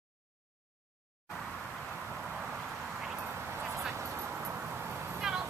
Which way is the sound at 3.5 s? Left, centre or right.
Right.